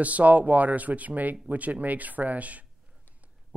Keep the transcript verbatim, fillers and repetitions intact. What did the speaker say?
The salt waters which make which it makes fresh.